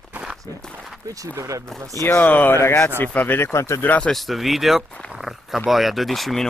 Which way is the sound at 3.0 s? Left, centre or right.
Left.